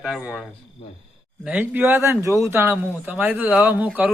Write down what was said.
તાર માણસ. નહીં જ બીવાતા ને જોવું તાણે હું તમારી તો દવા હું કરું.